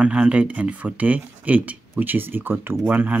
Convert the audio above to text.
148, which is equal to 100.